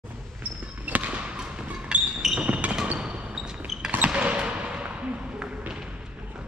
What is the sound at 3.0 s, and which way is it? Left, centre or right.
Basketball bounce, right.